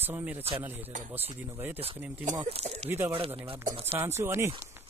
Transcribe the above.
मेरो च्यानल हेरेर बसिदिनु भयो, त्यसको निम्ति म हृदयबाट धन्यवाद भन्न चाहन्छु। अनि।